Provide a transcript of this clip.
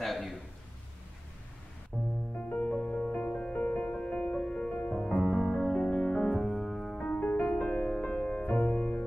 You.